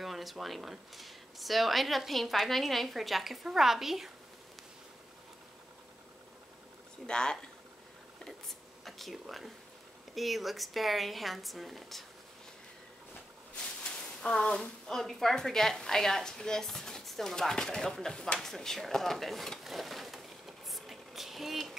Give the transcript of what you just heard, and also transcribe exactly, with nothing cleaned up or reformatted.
Everyone is wanting one. So I ended up paying five ninety-nine for a jacket for Robbie. See that? It's a cute one. He looks very handsome in it. Um, oh, before I forget, I got this. It's still in the box, but I opened up the box to make sure it was all good. It's a cake.